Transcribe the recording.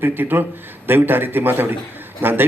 ಪ್ರೀತಿ ಇಟ್ಟರು ದಯವಿಟ್ಟು ಆ ರೀತಿ ಮಾತಾಡಿ. ನಾನು.